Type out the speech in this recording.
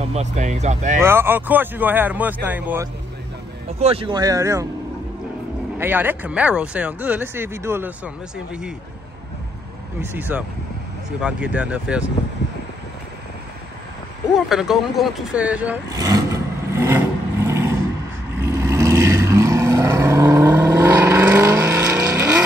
Mustangs out the ass. Well, of course you're gonna have the Mustang, boys. Of course you're gonna have them. Hey, y'all, that Camaro sound good. Let's see if he do a little something. Let's see if he hit. Let me see something. See if I can get down there fast enough. Ooh, I'm finna go. I'm going too fast, y'all.